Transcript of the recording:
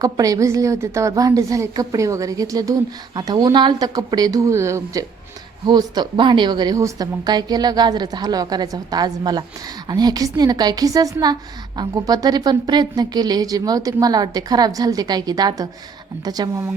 कपडे भिजले होते तर भांडे झाले, कपडे वगैरे घेतले धुवून. आता ऊन आलं तर कपडे म्हणजे होच तर भांडे वगैरे होच तर मग काय केलं, गाजराचा हलवा करायचा होता आज मला. आणि ह्या खिसणीनं काय खिसच ना, आणि तरी पण प्रयत्न केले. ह्याची बहुतेक मला वाटते खराब झाले ते काय की दात, आणि त्याच्यामुळे मग.